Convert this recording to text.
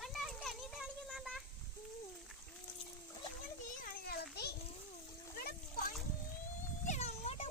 കണ്ടോ, എന്റെ അനിയത്തി കാണിക്കുന്നുണ്ടാ? ഇങ്ങനെ ചെയ്യുകയാണ് വെള്ളത്തിൽ. ഇവിടെ ഭയങ്കര അങ്ങോട്ട്.